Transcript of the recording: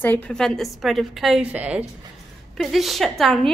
They prevent the spread of COVID. But this shut down.